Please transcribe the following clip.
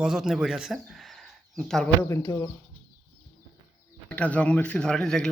অযত্নে পড়ে আছে, তারপরেও কিন্তু একটা জং মিক্সি ধরেনি যেগুলো।